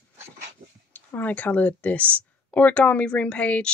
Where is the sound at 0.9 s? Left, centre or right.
Left.